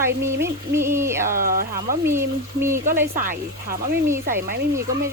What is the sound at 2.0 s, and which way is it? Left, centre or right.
Speech, centre.